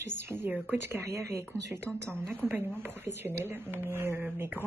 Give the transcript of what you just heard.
Je suis coach carrière et consultante en accompagnement professionnel, mais mes grands